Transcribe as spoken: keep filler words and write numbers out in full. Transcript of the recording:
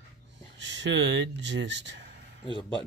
Should just, there's a button.